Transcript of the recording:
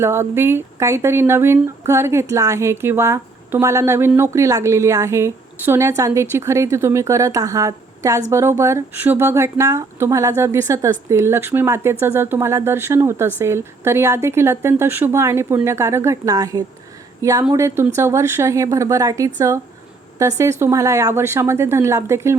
अगदी काहीतरी नवीन घर घेतलं आहे किंवा तुम्हाला नवीन नोकरी लागलेली आहे, सोन्या चांदीची खरेदी तुम्ही करत आहात, त्याचबरोबर शुभ घटना तुम्हाला जर दिसत असतील, लक्ष्मी मातेचं जर तुम्हाला दर्शन होत असेल तर या देखील अत्यंत शुभ आणि पुण्यकारक घटना आहेत. यामुळे तुमचं वर्ष हे भरभराटीचं, तसेच तुम्हाला या वर्षामध्ये धनलाभ देखील.